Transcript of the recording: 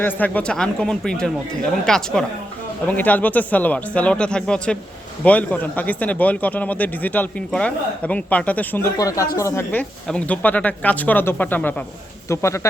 থাকবে হচ্ছে আনকমন প্রিন্টের মধ্যে এবং কাজ করা, এবং এটা আসবে হচ্ছে সালোয়ার। সালোয়ারটা থাকবে হচ্ছে বয়েল কটন, পাকিস্তানি বয়েল কটনের মধ্যে ডিজিটাল প্রিন্ট করা এবং পাটাতে সুন্দর করে কাজ করা থাকবে এবং দোপাট্টাটা কাজ করা দোপাট্টা আমরা পাবো। দোপাট্টাটা।